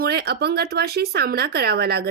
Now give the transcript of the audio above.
अपंगत्वाशी सामना करावा लागत.